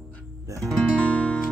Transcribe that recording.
There.